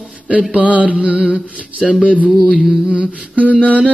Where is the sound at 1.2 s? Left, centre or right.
Right.